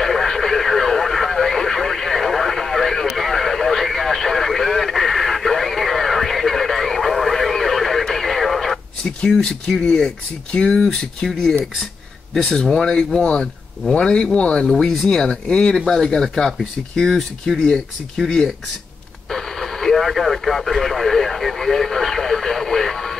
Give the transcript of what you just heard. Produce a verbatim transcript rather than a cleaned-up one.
Speaker, one five eight Louisiana, one five eight Canada. Those of you guys sounding good. Great here today. C Q, C Q D X, C Q, C Q D X. This is one eight one, one eight one, Louisiana. Anybody got a copy? C Q, C Q D X, C Q D X. Yeah, I got a copy of C Q D X. Let's try it that way.